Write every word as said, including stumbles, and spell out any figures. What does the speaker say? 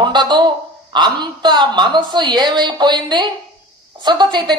ఉండదు. అంత మనసు ఏమైపోయింది? శుద్ధ చైతన్యం.